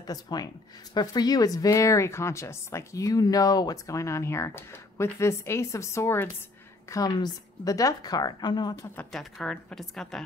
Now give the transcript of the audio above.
At this point. But for you, it's very conscious. Like, you know what's going on here. With this Ace of Swords comes the Death card. Oh no, it's not the Death card, but it's got the